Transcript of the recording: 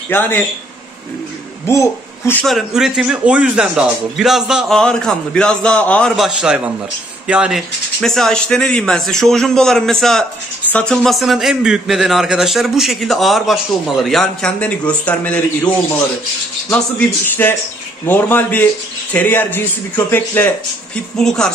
Yani bu kuşların üretimi o yüzden daha zor. Biraz daha ağır kanlı, biraz daha ağır başlı hayvanlar. Yani mesela işte ne diyeyim ben size, Showjumbo'ların mesela satılmasının en büyük nedeni arkadaşlar bu şekilde ağır başlı olmaları. Yani kendini göstermeleri, iri olmaları. Nasıl bir işte normal bir terrier cinsi bir köpekle pitbull'u